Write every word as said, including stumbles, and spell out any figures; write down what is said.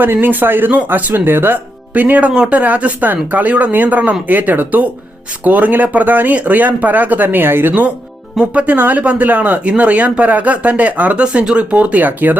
Innings ആയിരുന്നു അശ്വിന്റേത്. പിന്നീടങ്ങോട്ട് രാജസ്ഥാൻ കളിയുടെ നിയന്ത്രണം ഏറ്റെടുത്തു. സ്കോറിംഗിലെ പ്രധാനി റിയാൻ പരാഗ് തന്നെയായിരുന്നു. മുപ്പത്തിനാല് പന്തിലാണ് ഇന്ന് റിയാൻ പരാഗ് തന്റെ അർദ്ധ സെഞ്ചുറി പൂർത്തിയാക്കിയത്.